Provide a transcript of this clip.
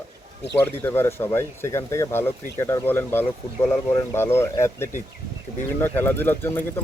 উপহার দিতে পারে সবাই। সেখান থেকে ভালো ক্রিকেটার বলেন, ভালো ফুটবলার বলেন, ভালো অ্যাথলেটিক, বিভিন্ন খেলাধুলার জন্য কিন্তু।